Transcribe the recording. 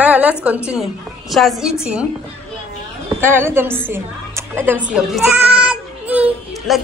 Alright, let's continue. She has eaten. Kara, let them see. Let them see your beautiful. Let